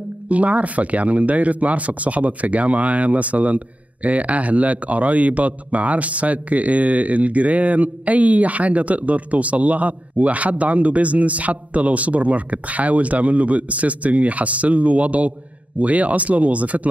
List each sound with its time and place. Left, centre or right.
0.3 s speech: right